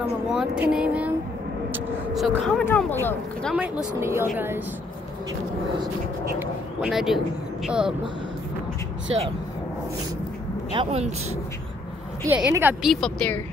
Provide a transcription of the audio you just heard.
I want to name him. So comment down below, because I might listen to y'all guys when I do. So that one's, yeah, and it got beef up there.